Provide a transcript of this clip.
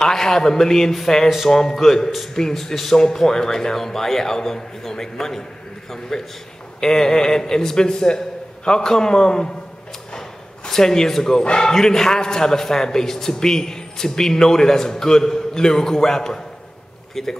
I have a million fans, so I'm good. It's so important right now. You're gonna buy your album, you're gonna make money, and become rich. And it's been said, how come 10 years ago you didn't have to have a fan base to be noted as a good lyrical rapper? Peter.